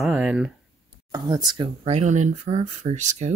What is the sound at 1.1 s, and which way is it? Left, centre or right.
Speech, centre.